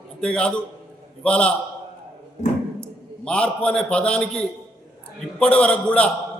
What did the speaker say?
అంతేకాదు, ఇవాళ మార్పు అనే పదానికి ఇప్పటి వరకు కూడా.